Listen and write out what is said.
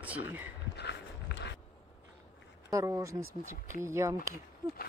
Осторожно, смотри, какие ямки.